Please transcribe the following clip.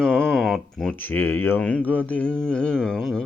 చేయంగదే.